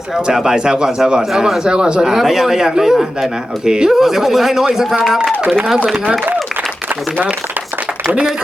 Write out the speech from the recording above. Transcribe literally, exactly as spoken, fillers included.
แซวไปแซวก่อนแซวก่อน แซวก่อนแซวก่อนสวัสดีครับ ได้ยังได้ยังได้นะได้นะโอเคขอเสียงปรบมือให้โน้ตอีกสักครั้งครับ สวัสดีครับ สวัสดีครับ สวัสดีครับ วันนี้